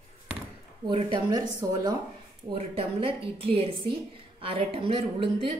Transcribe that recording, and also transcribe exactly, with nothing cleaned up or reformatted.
ஒரு டம்ளர் சோளம், ஒரு டம்ளர் இட்லி அரிசி, அரை டம்ளர் உளுந்து.